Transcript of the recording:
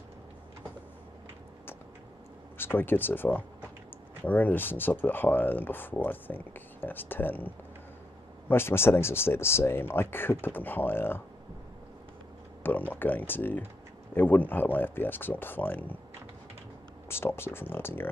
Looks quite good so far. My render distance up a bit higher than before, I think. Yeah, it's 10. Most of my settings have stayed the same. I could put them higher, but I'm not going to. It wouldn't hurt my FPS because Optifine stops it from hurting your